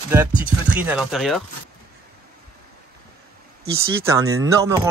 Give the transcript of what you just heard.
De la petite feutrine à l'intérieur. Ici, tu as un énorme